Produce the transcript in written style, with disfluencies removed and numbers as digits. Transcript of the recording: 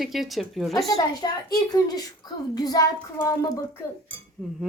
Şeker çırpıyoruz. Arkadaşlar, ilk önce şu güzel kıvama bakın.